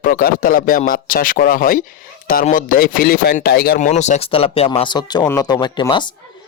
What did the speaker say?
প্রকার তেলাপিয়া মাছ চাষ করা হয়, তার মধ্যে Philippine tiger monosex tilapia মাছ হচ্ছে অন্যতম একটি মাছ।